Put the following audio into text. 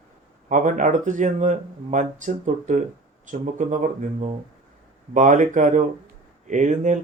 അവൻ അടുത്തു ചെന്ന് മഞ്ചം തൊട്ട് ചുമക്കുന്നവർ നിന്നു. ബാല്യക്കാരോ.